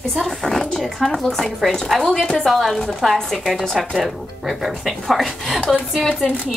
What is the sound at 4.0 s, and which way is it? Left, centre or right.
Speech, centre.